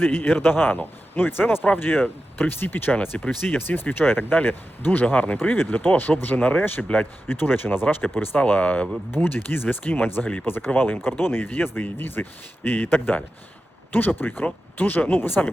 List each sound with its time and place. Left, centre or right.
0.0 s speech: left
7.3 s speech: left
8.4 s speech: left
9.1 s speech: left